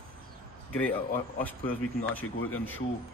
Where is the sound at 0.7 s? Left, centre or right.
Centre.